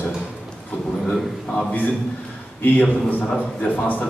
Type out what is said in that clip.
Futbol oynadı. Ama bizim iyi yaptığımız taraf defansta.